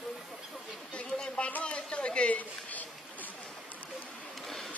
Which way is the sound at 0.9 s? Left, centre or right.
Left.